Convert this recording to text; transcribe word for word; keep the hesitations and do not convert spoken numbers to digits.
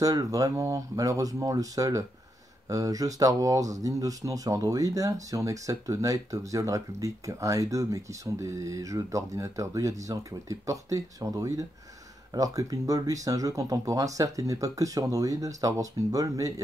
Seul, vraiment, malheureusement le seul euh, jeu Star Wars digne de ce nom sur Android, si on accepte Knights of the Old Republic un et deux, mais qui sont des jeux d'ordinateur d'il y a dix ans qui ont été portés sur Android. Alors que Pinball, lui, c'est un jeu contemporain. Certes, il n'est pas que sur Android, Star Wars Pinball, mais